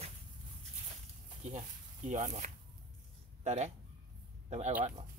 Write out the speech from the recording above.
គីហ៎គីអត់មកតើដែរតើអត់មក។